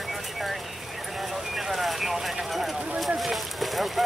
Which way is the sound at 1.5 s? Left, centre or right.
Centre.